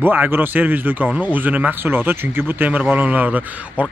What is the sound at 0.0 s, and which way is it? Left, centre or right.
Speech, right.